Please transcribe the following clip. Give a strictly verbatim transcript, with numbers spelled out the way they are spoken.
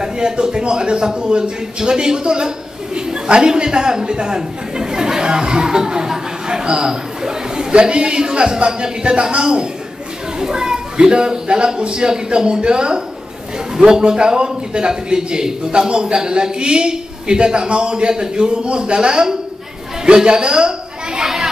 Tadi Datuk tengok ada satu cerdik betul lah. Ha, ni boleh tahan, boleh tahan. Ha. Ha. Jadi itulah sebabnya kita tak mahu. Bila dalam usia kita muda, dua puluh tahun, kita dah tergelincir. Terutama budak lelaki, kita tak mahu dia terjerumus dalam gejala.